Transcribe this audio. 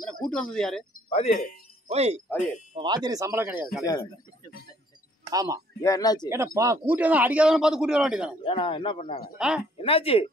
கூட்டு வந்தது யாரு? வாத்தியார். ஓய் வாத்தியார். வாத்தியார் சம்பளம் கிடையாது. ஆமா. ஏன் என்னாச்சு? ஏட்டா கூட்டி வந்தா அடிக்காதானே பார்த்து கூட்டி வர வேண்டியதானே. ஏன்னா என்ன பண்ணாங்க? என்னாச்சு?